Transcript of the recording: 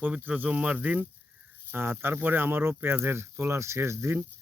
পবিত্র জুম্মার দিন, তারপরে আমারও পেঁয়াজের তোলার শেষ দিন।